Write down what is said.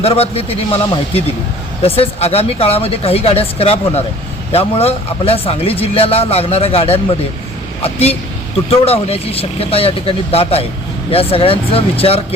संदर्भातली त्यांनी मला माहिती दिली. तसेच आगामी काळामध्ये काही गाड्या स्क्रॅप होणार आहे, त्यामुळं आपल्या सांगली जिल्ह्याला लागणाऱ्या गाड्यांमध्ये अति तुटवडा होण्याची शक्यता या ठिकाणी दाट आहे. या सगळ्यांचा विचार.